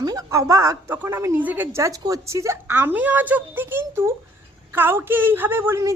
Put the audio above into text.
আমি অবাক, তখন আমি নিজেকে জাজ করছি যে আমি আজ অব্দি কিন্তু কাউকে এইভাবে বলিনি।